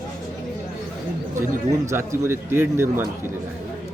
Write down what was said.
ज्यांनी दोन जातीमध्ये तेढ निर्माण केलेलं आहे.